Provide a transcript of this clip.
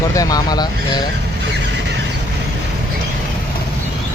करतोय मामाला द्यायला.